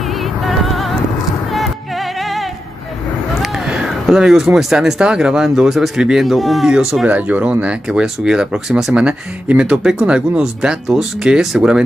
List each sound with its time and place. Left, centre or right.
0.0 s music: centre
3.6 s a sound: centre
4.6 s speech: centre
6.7 s speech: centre
7.1 s speech: right
8.0 s speech: centre
8.9 s speech: right